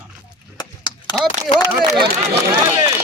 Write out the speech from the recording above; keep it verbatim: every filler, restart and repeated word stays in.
Happy Holi.